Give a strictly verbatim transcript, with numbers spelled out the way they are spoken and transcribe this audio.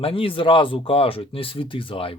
Мені зразу кажуть, не світи зайвим.